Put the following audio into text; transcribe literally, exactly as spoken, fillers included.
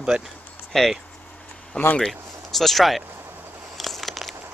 But hey, I'm hungry, so let's try it.